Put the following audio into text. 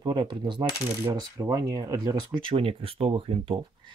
Которая предназначена для раскручивания крестовых винтов.